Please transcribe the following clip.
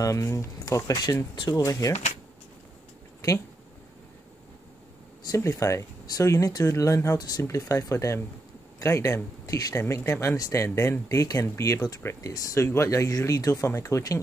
For question 2 over here, okay, simplify. So you need to learn how to simplify for them, guide them, teach them, make them understand, then they can be able to practice. So what I usually do for my coaching.